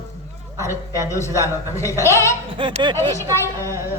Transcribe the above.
अरे, त्या दिवशी झालं होतं नाही का? ए, त्या दिवशी काय?